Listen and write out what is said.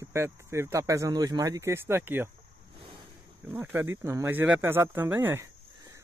Ele tá pesando hoje mais do que esse daqui, ó. Eu não acredito não, mas ele é pesado também, é.